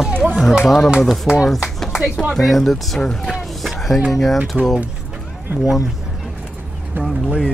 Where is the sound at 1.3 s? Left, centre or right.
Centre.